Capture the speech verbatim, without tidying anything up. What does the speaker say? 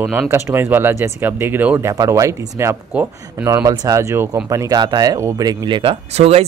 Non customise वाला जैसे कि आप देख रहे हो डैपर वाइट, इसमें आपको नॉर्मल सा जो कंपनी का आता है वो ब्रेक मिलेगा। So guys.